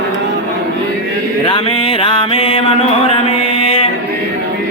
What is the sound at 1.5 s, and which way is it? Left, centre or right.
Mantra, left.